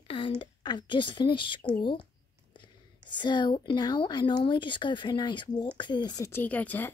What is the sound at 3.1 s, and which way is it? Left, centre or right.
Speech, centre.